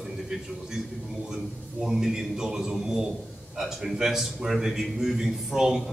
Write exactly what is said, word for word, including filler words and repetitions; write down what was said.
Individuals. These are people more than one million dollars or more uh, to invest, wherever they be moving from.